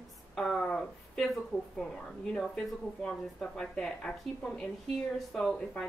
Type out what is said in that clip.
Physical form, you know, physical forms and stuff like that. I keep them in here, so if I